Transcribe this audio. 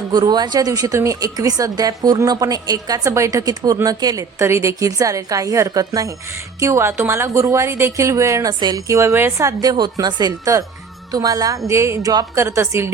गुरुवारच्या दिवशी तुम्ही 21 अध्याय पूर्णपणे एकाच बैठकीत पूर्ण केले तरी देखील चालेल, काही हरकत नाही. किंवा तुम्हाला गुरुवारी देखील वेळ नसेल किंवा वेळ साध्य होत नसेल तर तुम्हाला जे जॉब करत असतील.